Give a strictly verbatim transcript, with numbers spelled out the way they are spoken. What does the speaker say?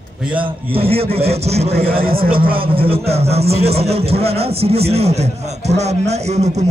भैया। तो ये देखिए, थोड़ी तैयारी से, हाँ, मुझे लगता है हम लोग हम लोग थोड़ा ना सीरियस नहीं होते, थोड़ा अपना ये लोग को।